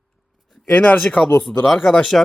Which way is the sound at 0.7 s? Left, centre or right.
Left.